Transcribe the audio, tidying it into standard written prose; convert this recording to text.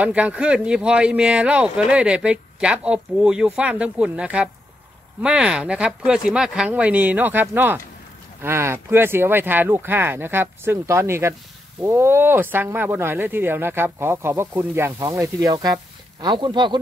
อนกลางคืนอีพ่ออีแม่ลาวก็เลยได้ไปจับเอาปูอยู่ฟาร์มทั้งพุ้นนะครับ มานะครับ เพื่อสิมาขังไว้นี่เนาะครับเนาะ เพื่อสิเอาไว้ถ่าลูกค้านะครับ ซึ่งตอนนี้ก็ โอ้ สั่งมาบ่น้อยเลยทีเดียวนะครับ ขอขอบพระคุณอย่างหองเลยทีเดียวครับ เอาคุณพ่อคุณ